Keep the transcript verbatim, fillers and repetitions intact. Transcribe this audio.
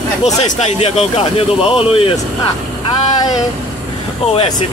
Você está em dia com o carnê do baú, Luiz? Ai, o S B.